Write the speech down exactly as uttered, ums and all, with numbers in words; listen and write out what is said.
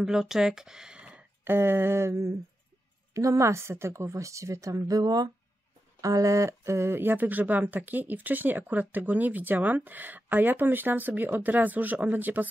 Bloczek. No masę tego właściwie tam było, ale ja wygrzebałam taki i wcześniej akurat tego nie widziałam, a ja pomyślałam sobie od razu, że on będzie pasował.